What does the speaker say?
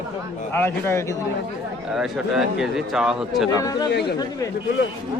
250 টাকা কেজি। 250 টাকা কেজি চাওয়া হচ্ছে দাম।